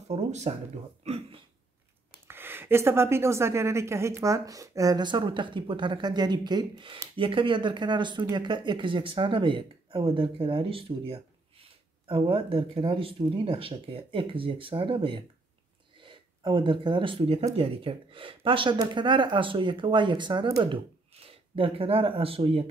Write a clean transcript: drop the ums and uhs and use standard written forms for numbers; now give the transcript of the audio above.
و سالب دوو. ئێستا با بین ئەو زانیارانەی کە هەیتمان لەسەر ڕووتەختی پۆتانەکان دیاری بکەین. یەکەمیان دەرکەنارە ستونیەکە x یەکسانە بە یەک، ئەوە دەرکەناری ستونیە، ئەوە دەرکەناری ستونی نەخشەکەیە، x یەکسانە بە یەک، ئەوە دەرکەنارە ستونیەکەم دیاری کرد. پاشان دەرکەنارە ئاسۆیەکە y یەکسانە بە دوو، دەرکەنارە ئاسۆیەکە.